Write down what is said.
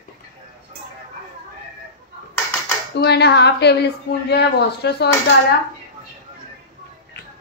2.5 table spoon जो है वॉस्टर sauce डाला।